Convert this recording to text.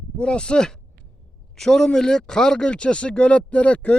Burası Çorum ili Kargı ilçesi Göletdere köyü.